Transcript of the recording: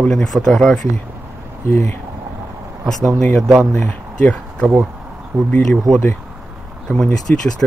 Фотографии и основные данные тех, кого убили в годы коммунистической.